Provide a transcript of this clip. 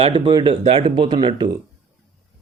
దాటిపోతున్నట్టు.